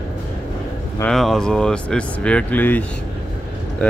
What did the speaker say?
Ne, also es ist wirklich.